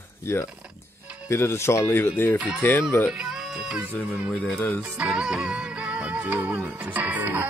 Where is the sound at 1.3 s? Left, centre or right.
Left.